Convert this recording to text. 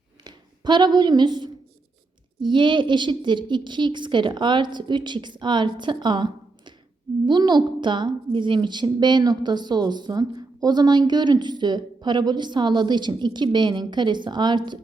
Parabolümüz y eşittir 2x kare artı 3x artı a. Bu nokta bizim için B noktası olsun. O zaman görüntüsü parabolü sağladığı için 2b'nin karesi artı